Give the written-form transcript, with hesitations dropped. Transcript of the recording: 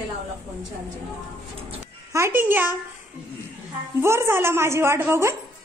लावला phone charging. हाय टिंग्या, bore झाला माझी वाट बघून.